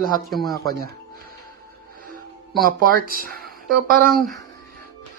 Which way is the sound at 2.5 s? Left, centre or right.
Right.